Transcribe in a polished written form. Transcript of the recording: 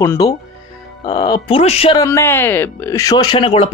ಪುರುಷರನ್ನೇ ಶೋಷಣೆಗೊಳಪಡಿಸ್ತಾರೆ.